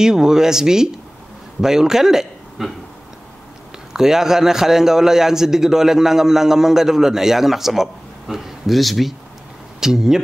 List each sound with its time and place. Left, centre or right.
0.0 s a man's voice: centre
3.9 s a man's voice: centre